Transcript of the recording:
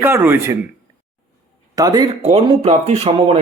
বেকার রয়েছেন তাদের কর্মপ্রাপ্তির সম্ভাবনা।